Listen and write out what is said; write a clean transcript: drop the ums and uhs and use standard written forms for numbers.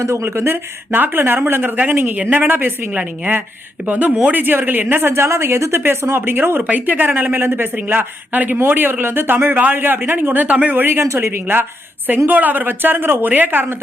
வந்து உங்களுக்கு வந்து நாக்குல நரம்புலங்கிறதுக்காக நீங்க என்ன வேணா பேசுவீங்களா? நீங்க இப்ப வந்து மோடிஜி அவர்கள் என்ன செஞ்சாலும் அதை எதிர்த்து பேசணும் அப்படிங்கிற ஒரு பைத்தியக்கார நிலைமையில இருந்து பேசுறீங்களா? நாளைக்கு மோடி அவர்கள் வந்து தமிழ் வாழ்க அப்படின்னா நீங்க உடனே தமிழ் ஒழிகன்னு சொல்லிடுவீங்களா? செங்கோல் அவர் வச்சாருங்கிற ஒரே காரணத்துக்கு.